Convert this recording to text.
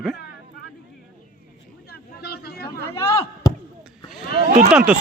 দুর্দান্ত।